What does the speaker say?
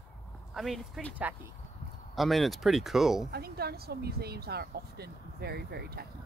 I mean, it's pretty tacky. I mean, it's pretty cool. I think dinosaur museums are often very, very tacky.